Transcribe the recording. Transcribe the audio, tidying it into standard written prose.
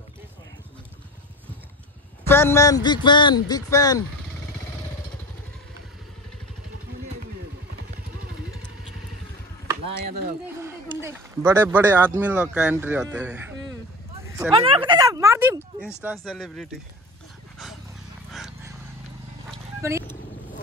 Fan man, big fan, big fan. बड़े बड़े आदमी लोग का एंट्री होते हुए। Insta celebrity.